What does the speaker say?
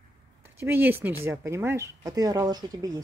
Так тебе есть нельзя, понимаешь? А ты орала, что тебе есть.